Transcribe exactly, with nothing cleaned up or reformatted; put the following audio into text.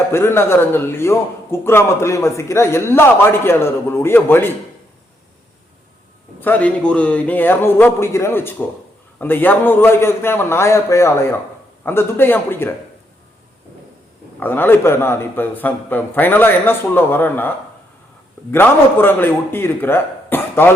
பெருநகரங்கள்லையும் குக்கிராமத்திலையும் வசிக்கிற எல்லா வாடிக்கையாளர்களுடைய வலி. சார், இன்னைக்கு ஒரு நீங்க இரநூறுவா பிடிக்கிறேன்னு வச்சுக்கோ, அந்த இரநூறுவாய்க்காக தான் அவன் நாயா பேய அலையிறான். அந்த துட்டை ஏன் பிடிக்கிற? அதனால இப்ப நான் இப்ப இப்ப ஃபைனலா என்ன சொல்ல வரேன்னா, கிராமப்புறங்களை ஒட்டி இருக்கிற தாழ்.